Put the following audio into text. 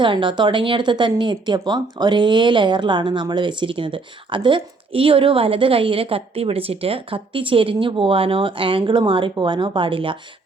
കണ്ടോ, തുടങ്ങിയിടത്ത് തന്നെ എത്തിയപ്പോൾ ഒരേ ലെയറിലാണ് നമ്മൾ വെച്ചിരിക്കുന്നത്. അത് ഈ ഒരു വലത് കയ്യിൽ കത്തി പിടിച്ചിട്ട് കത്തി ചെരിഞ്ഞു പോകാനോ ആംഗിൾ മാറിപ്പോവാനോ പാടില്ല.